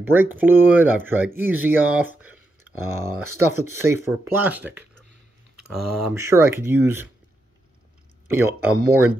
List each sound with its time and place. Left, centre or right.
0.0 s speech: centre
2.6 s a sound: right
3.2 s speech: right
3.7 s speech: centre
6.1 s speech: centre
8.3 s speech: centre
8.7 s speech: right